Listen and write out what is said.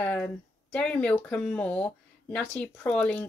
Dairy Milk and More Nutty Praline.